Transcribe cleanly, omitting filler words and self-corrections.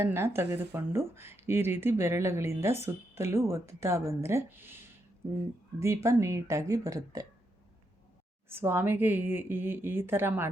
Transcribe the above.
ಅದನ್ನು ತೆಗೆದುಕೊಂಡು ಈ ರೀತಿ ಬೆರಳುಗಳಿಂದ ಸುತ್ತಲೂ ಒತ್ತುತ್ತಾ ಬಂದರೆ ದೀಪ ನೀಟಾಗಿ ಬರುತ್ತೆ. ಸ್ವಾಮಿಗೆ ಈ ಈ ಈ ಥರ.